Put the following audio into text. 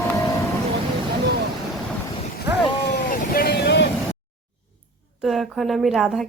তো এখন আমি রাধা।